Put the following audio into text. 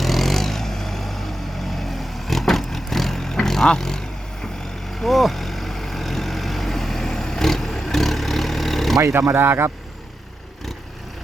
เอา โอ้ ไม่ธรรมดาครับ